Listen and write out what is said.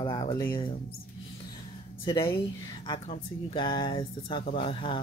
Our limbs. Today, I come to you guys to talk about how